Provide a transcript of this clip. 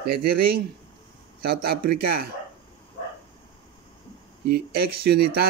Lettering, South Africa. Ex-Unital.